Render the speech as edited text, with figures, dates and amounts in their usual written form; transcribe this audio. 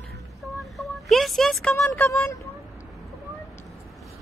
Yes, come on, come on.